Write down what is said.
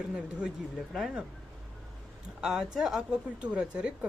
Відгодівля, правильно? А це аквакультура, це рибка.